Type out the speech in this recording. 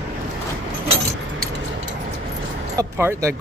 A part that